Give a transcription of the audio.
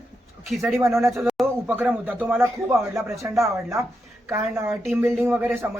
खिचडी बनवण्याचा जो उपक्रम होता तो मला खूप आवडला, प्रचंड आवडला, कारण टीम बिल्डिंग वगैरे.